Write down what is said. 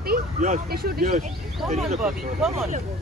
Yes. Tissue, tissue. Come on, Bobby. Come on.